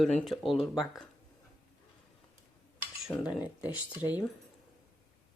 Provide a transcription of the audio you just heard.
Görüntü olur bak. Şunu da netleştireyim.